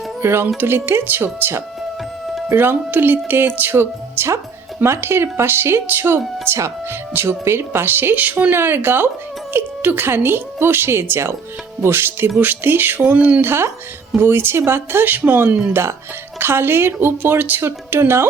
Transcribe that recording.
রং তুলিতে ছোপছাপ, রং তুলিতে ছোপ ছাপ, মাঠের পাশে ছোপ ছাপ, ঝোপের পাশে সোনার গাঁও, একটুখানি বসে যাও। বসতে বসতে সন্ধ্যা, বইছে বাতাস মন্দা, খালের উপর ছোট্ট নাও।